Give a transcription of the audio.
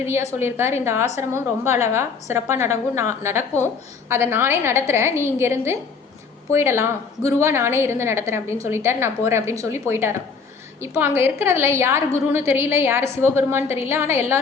இறுதியாக சொல்லியிருக்காரு, இந்த ஆசிரமம் ரொம்ப அழகாக சிறப்பாக நடக்கும், அதை நானே நடத்துகிறேன், நீ இங்கேருந்து போயிடலாம், குருவாக நானே இருந்து நடத்துகிறேன் அப்படின்னு சொல்லிட்டார். நான் போகிறேன் அப்படின்னு சொல்லி போயிட்டாராம். இப்போ அங்கே இருக்கிறதுல யார் குருன்னு தெரியல, யார் சிவபெருமான்னு தெரியல. ஆனால் எல்லாரும்.